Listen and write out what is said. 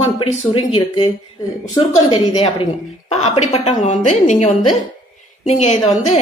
இப்படி சுருங்கி இருக்கு, சுருக்கம் தெரியுதே அப்படின்னு. இப்போ அப்படிப்பட்டவங்க வந்து நீங்கள் இதை வந்து